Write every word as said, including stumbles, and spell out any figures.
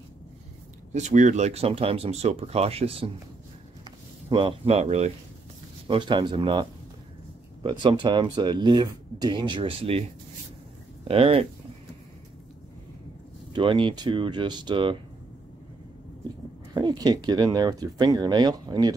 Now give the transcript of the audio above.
It's weird, like sometimes I'm so precautious and, well, not really. Most times I'm not. But sometimes I live dangerously. All right. Do I need to just, uh, you can't get in there with your fingernail. I need